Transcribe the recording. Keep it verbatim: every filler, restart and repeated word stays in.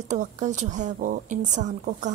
तवक्कुल जो है वो इंसान को।